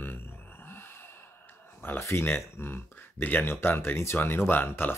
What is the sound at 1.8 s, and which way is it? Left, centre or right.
Speech, left.